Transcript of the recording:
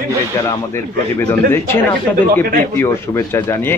যারা আমাদের প্রতিবেদন দেখছেন আপনাদেরকে প্রীতি ও শুভেচ্ছা জানিয়ে।